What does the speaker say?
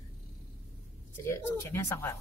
直接从前面上来。